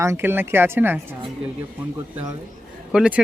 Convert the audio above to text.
Uncle নাকি আছে না? আঙ্কেলকে ফোন করতে হবে। করলে।